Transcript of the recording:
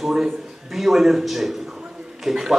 Bioenergetico che quando